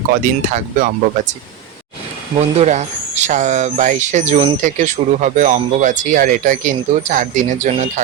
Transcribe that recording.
কদিন থাকবে অম্বুবাচী। বন্ধুরা, 22শে জুন থেকে শুরু হবে অম্বুবাচী, আর এটা কিন্তু 4 দিনের জন্য।